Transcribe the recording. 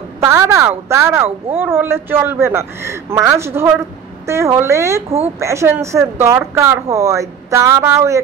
দাঁড়াও দাঁড়াও, বোর হলে চলবে না। মাছ ধরতে হলে খুব প্যাশেন্সের দরকার হয়। দাঁড়াও।